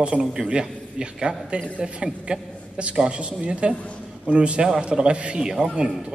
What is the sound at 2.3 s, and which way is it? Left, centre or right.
A man's voice, right.